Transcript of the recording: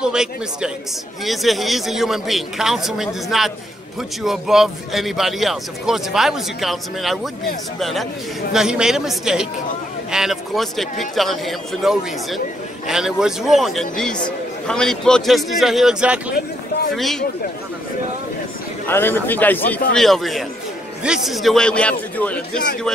People make mistakes. He is a human being. Councilman does not put you above anybody else. Of course, if I was your councilman, I would be better. Now, he made a mistake, and of course, they picked on him for no reason, and it was wrong. And these, how many protesters are here exactly? Three? I don't even think I see three over here. This is the way we have to do it, and this is the way.